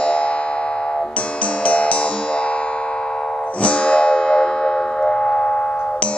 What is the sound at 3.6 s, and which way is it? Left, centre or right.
Music, left.